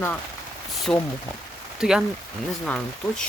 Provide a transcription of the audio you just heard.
Сьомого. То я не знаю точно.